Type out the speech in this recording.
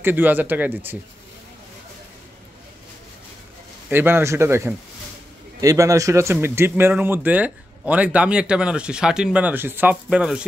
2000 টাকায় দিচ্ছি। এই বেনারসিটা দেখেন, এই বেনারসিটা হচ্ছে ডিপ মেরুনের মধ্যে অনেক দামি একটা বেনারসি, শার্টিন বেনারসি, সফট বেনারসি।